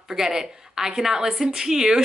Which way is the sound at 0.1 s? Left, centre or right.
Centre.